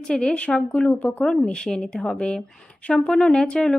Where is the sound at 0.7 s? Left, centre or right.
Left.